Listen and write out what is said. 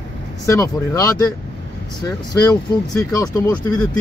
Semafori rade, sve je u funkciji kao što možete videti.